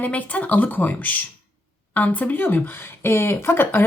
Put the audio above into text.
İlerlemekten alıkoymuş. Anlatabiliyor muyum? Fakat